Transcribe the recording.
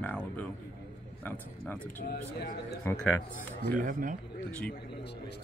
Malibu. Now it's a Jeep. So. Okay. What do you have now? The Jeep.